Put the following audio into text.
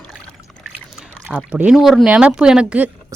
அப்படின்னு ஒரு நினப்பு எனக்கு.